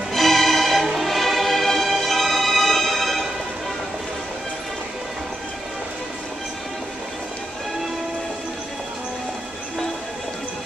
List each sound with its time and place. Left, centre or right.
0.1 s music: centre